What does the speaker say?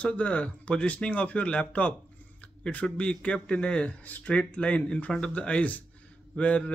So the positioning of your laptop, it should be kept in a straight line in front of the eyes, where